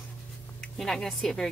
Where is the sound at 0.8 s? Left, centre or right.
Centre.